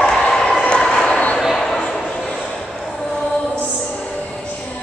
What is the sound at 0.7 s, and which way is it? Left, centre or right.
Train, centre.